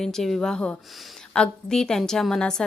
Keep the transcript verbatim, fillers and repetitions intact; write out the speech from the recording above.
मुलींचे विवाह अगदी त्यांच्या मनासारखे.